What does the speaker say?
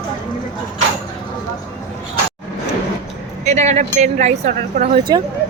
এটা একটা plane rice order করা হয়েছে।